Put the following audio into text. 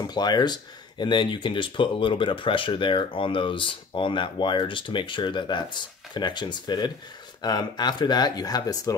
Pliers, and then you can just put a little bit of pressure there on that wire just to make sure that that's connection's fitted. After that, you have this little